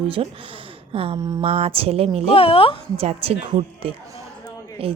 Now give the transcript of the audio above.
দুজন মা ছেলে মিলে যাচ্ছি ঘুরতে। এই।